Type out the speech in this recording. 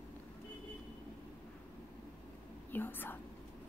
여섯.